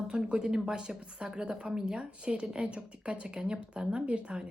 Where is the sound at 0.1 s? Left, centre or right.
Centre.